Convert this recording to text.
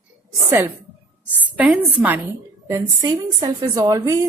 Self spends money, then saving self is always